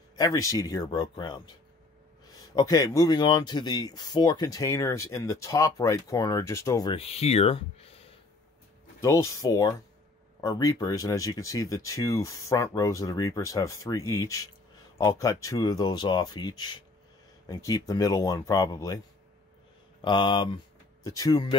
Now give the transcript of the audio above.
Every seed here broke ground. Okay, moving on to the four containers in the top right corner, just over here. Those four are Reapers, and as you can see, the two front rows of the Reapers have three each. I'll cut two of those off each and keep the middle one probably. The two